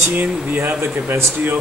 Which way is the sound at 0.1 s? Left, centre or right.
Right.